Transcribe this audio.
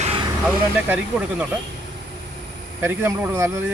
അതുപോലെ തന്നെ കരിക്ക് കൊടുക്കുന്നുണ്ട്. കരിക്ക് നമ്മൾ കൊടുക്കും. നല്ല.